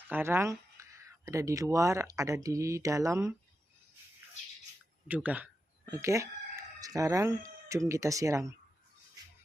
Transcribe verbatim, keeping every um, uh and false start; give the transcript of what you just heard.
Sekarang ada di luar, ada di dalam juga. Okey. Sekarang jom kita siram.